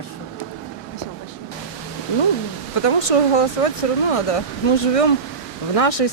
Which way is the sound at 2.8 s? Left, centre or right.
Left.